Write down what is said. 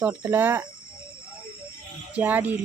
தோட்டத்தில் ஜாடியில்.